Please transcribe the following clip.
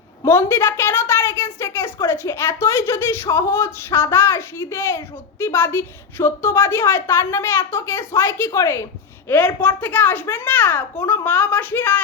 মন্দিরা কেন তার এগেনস্টে কেস করেছে? এতই যদি সহজ, সাদা সিধে, সত্যবাদী হয়, তার নামে এত কেস হয় কি করে? এরপর থেকে আসবেন না কোনো মা মাসিরা।